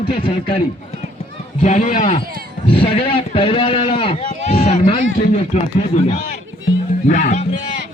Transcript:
सहकारी, ज्यांनी या सगळ्या पैलवानाला सन्मान चिन्ह ट्रॉफी दिल्या या.